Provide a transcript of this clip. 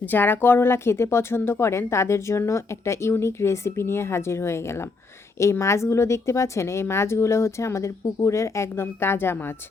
যারা করলা খেতে পছন্দ করেন তাদের জন্য একটা ইউনিক রেসিপি নিয়ে হাজির হয়ে গেলাম। এই মাছগুলো দেখতে পাচ্ছেন, এই মাছগুলো হচ্ছে আমাদের পুকুরের একদম তাজা মাছ।